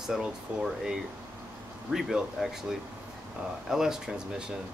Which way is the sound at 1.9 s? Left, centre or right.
Centre.